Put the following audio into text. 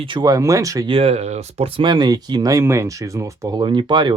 Відчуває менше, є спортсмени, які найменший знос по головній парі.